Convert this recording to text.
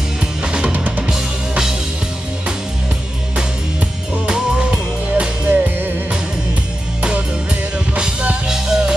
Oh, get back to the rhythm of love.